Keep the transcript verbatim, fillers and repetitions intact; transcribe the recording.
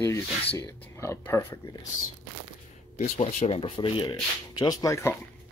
Here you can see it, how perfect it is. Dishwasher and refrigerator, just like home.